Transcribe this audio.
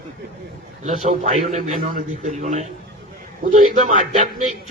એટલે સૌ ભાઈઓને, બહેનોને, દીકરીઓને, હું તો એકદમ આધ્યાત્મિક.